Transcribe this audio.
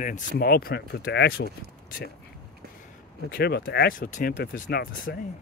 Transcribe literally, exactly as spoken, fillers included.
In small print, put the actual temp. I don't care about the actual temp if it's not the same.